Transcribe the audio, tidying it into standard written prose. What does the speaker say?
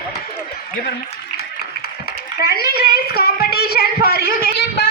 Running race competition for UKG.